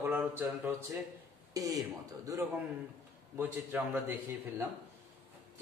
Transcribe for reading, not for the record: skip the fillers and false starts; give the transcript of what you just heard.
গলার উচ্চারণটা হচ্ছে এর মতো। দুরকম বৈচিত্র্য আমরা দেখিয়ে ফেললাম।